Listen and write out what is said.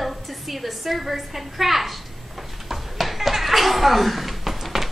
To see the servers had crashed.